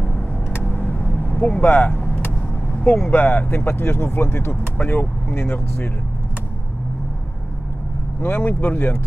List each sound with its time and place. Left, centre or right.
0.0 s vehicle: left
3.1 s speech: left
8.2 s speech: left